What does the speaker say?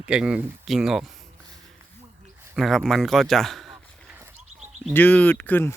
แก่งกิ่งออก นะครับ มันก็จะ ยืดขึ้น